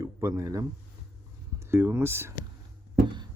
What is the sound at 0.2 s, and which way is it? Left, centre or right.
Speech, right.